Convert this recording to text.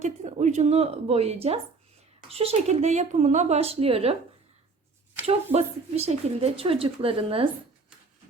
Ucunu boyayacağız. Şu şekilde yapımına başlıyorum. Çok basit bir şekilde çocuklarınız.